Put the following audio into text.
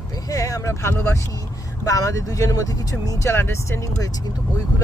হ্যাঁ, আমরা ভালোবাসি বা আমাদের দুজনের মধ্যে কিছু মিউচুয়াল আন্ডারস্ট্যান্ডিং হয়েছে, কিন্তু ওইগুলো।